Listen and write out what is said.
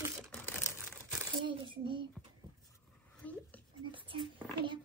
いしょ。早いですね。はい、まなつちゃん、これ。